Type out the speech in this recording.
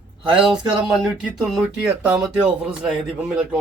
Hi, നമസ്കാരം. 598-ാമത്തെ offer സ്നേഹദീപം.